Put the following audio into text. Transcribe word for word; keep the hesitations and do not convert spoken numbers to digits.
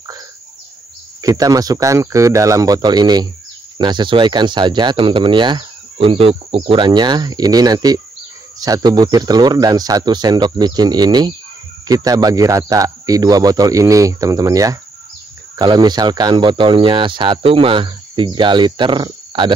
Kita masukkan ke dalam botol ini. Nah, sesuaikan saja teman-teman ya untuk ukurannya. Ini nanti satu butir telur dan satu sendok micin ini kita bagi rata di dua botol ini teman-teman ya. Kalau misalkan botolnya satu mah tiga liter ada.